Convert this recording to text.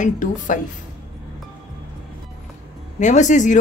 0.25. Never say 0.